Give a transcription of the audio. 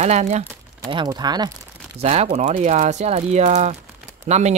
Thái Lan nhá. Đấy, hàng của Thái này. Giá của nó thì sẽ là đi 50.000.